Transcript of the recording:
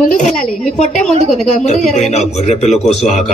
ముందుకు వెళ్ళాలి, మీ పొట్టే ముందుకు ఉంది, ముందుకు జరగండి. తప్పిపోయిన గొర్రెపిల్ల కోసం.